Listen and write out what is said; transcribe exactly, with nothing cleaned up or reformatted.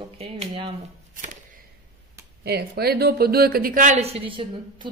Ok, vediamo. Ecco, e dopo due di calici dice.